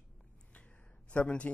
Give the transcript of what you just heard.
17.